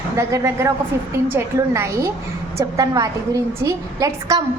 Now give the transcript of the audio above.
దగ్గర దగ్గర ఒక 15 చెట్లు ఉన్నాయి, చెప్తాను వాటి గురించి. Let's come.